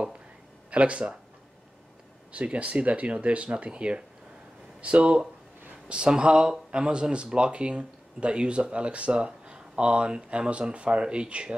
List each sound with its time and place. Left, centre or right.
0.7 s speech: right
2.3 s speech: right